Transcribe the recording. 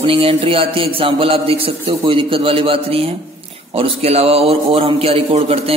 Opening entry आती है, example आप देख सकते हो, कोई दिक्कत वाली बात नहीं है। और उसके अलावा और हम क्या रिकॉर्ड करते हैं?